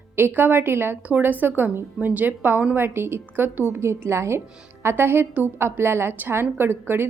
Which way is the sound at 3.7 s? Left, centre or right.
Right.